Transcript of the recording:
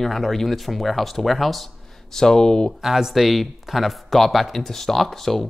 Around our units from warehouse to warehouse. So as they kind of got back into stock, so